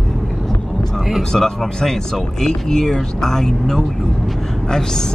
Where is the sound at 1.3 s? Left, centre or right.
Centre.